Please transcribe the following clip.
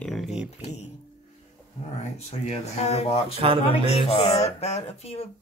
MVP. All right, so yeah, the hanger box. Kind of a mess. Yet, but a few.